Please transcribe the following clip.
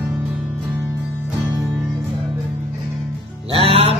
Now.